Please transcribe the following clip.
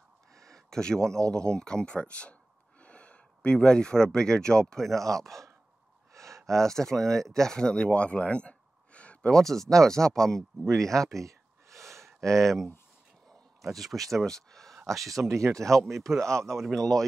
because you want all the home comforts. Be ready for a bigger job putting it up. It's definitely what I've learned. But now it's up, I'm really happy. I just wish there was actually somebody here to help me put it up. That would have been a lot